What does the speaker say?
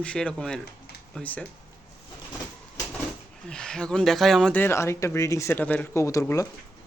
সেরকমের হয়েছে। এখন দেখাই আমাদের আরেকটা ব্রিডিং সেট আপের কবুতরগুলো।